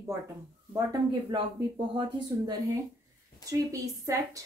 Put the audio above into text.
Bottom के block भी बहुत ही सुंदर हैं। 3 piece set.